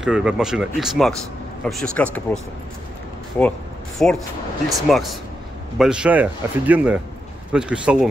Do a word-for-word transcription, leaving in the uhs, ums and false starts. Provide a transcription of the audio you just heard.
Ребят, машина X-Max. Вообще сказка просто. Вот, Ford X-Max. Большая, офигенная. Смотрите, какой салон.